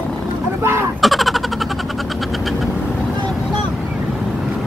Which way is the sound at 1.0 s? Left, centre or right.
Centre.